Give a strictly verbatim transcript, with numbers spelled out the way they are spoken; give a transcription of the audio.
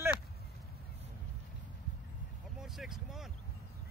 One more six, come on.